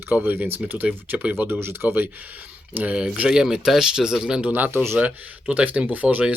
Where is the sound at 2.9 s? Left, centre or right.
Right.